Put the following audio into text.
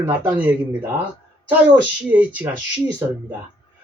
났다는 얘기입니다. 자, 요 CH가 쉬 소리입니다.